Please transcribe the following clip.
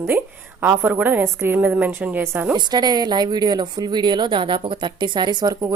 Offer కూడా నేను screen మీద మెన్షన్ చేశాను. ఎస్టర్డే లైవ్ వీడియోలో, ఫుల్ వీడియోలో దాదాపు ఒక 30 శారీస్ వరకు.